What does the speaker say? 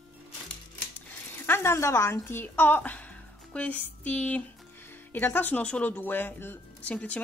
Andando avanti ho questi, in realtà sono solo due, semplicemente.